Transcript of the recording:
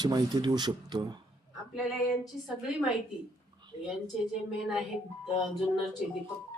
माहिती देऊ शकतो. आपल्याला यांची सगळी माहिती, यांचे जे मेन आहेत जुन्नरचे दीपक.